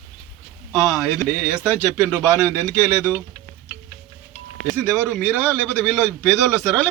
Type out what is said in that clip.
ఇది వేస్తా అని చెప్పిండ్రు, బాగానే ఉంది. ఎందుకు వేయలేదు? వేసింది ఎవరు, మీరా లేకపోతే వీళ్ళు పేదోళ్ళు వస్తారా?